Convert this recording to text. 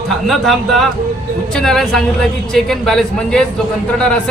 न थांबता उच्च न्यायालयाने सांगितलं की check and balance, म्हणजेच जो कंत्राटदार असेल.